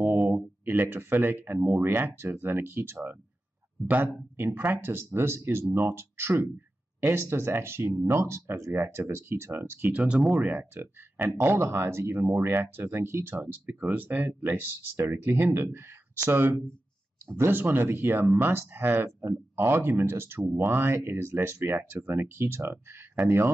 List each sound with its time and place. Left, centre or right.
0.3 s speech: right
9.8 s speech: centre; by 23.5 s right